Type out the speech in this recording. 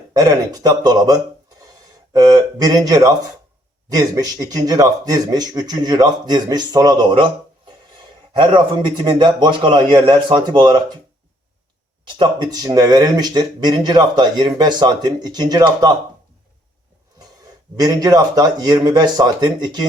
Eren'in kitap dolabı birinci raf dizmiş, ikinci raf dizmiş, üçüncü raf dizmiş sona doğru. Her rafın bitiminde boş kalan yerler santim olarak kitap bitişinde verilmiştir. Birinci rafta 25 santim, ikinci rafta 25 santim, ikinci